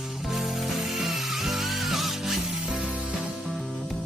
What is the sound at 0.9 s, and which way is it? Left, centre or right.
Music, centre.